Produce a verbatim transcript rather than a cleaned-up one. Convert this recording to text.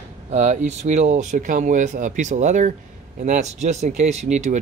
Uh, each Sweetle should come with a piece of leather, and that's just in case you need to